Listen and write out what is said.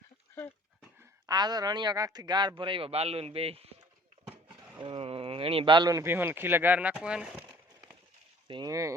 આ તો રણિયા કાંકથી ગાર ભરાવ્યો બાલુન બે. એની બાલુન ભીહોન ખીલે ગાર નાખવો હે ને.